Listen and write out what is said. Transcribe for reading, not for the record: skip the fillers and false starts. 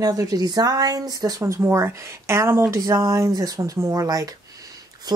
Other designs. This one's more animal designs. This one's more like